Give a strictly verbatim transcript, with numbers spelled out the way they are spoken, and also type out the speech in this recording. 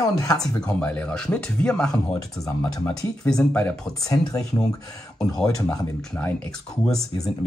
Und herzlich willkommen bei Lehrer Schmidt. Wir machen heute zusammen Mathematik. Wir sind bei der Prozentrechnung und heute machen wir einen kleinen Exkurs. Wir sind nämlich